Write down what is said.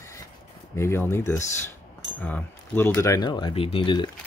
Maybe I'll need this. Little did I know I'd be needed it.